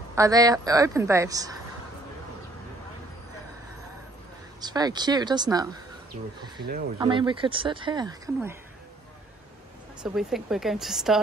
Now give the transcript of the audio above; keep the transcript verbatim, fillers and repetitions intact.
Are they open, babes? It's very cute, isn't it? Do you want a coffee now? Or I mean, we could sit here, couldn't we? So we think we're going to start.